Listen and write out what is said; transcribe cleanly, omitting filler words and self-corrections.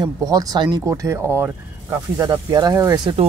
बहुत shiny coat है और काफ़ी ज़्यादा प्यारा है। वैसे तो।